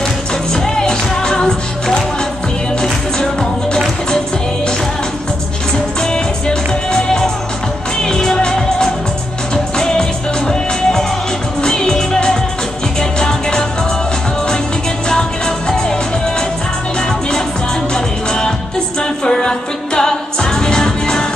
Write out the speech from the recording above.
Expectations. Go on and feel this is your moment, don't hesitation. Today's your day, I feel it. You pave the way, believe it. If you get down, get up, oh, oh. When you get down, get up, eh, eh. Tamina, mina, sangalewa. This time for Africa. Tamina, mina.